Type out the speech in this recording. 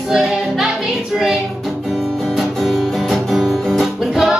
That means ring. When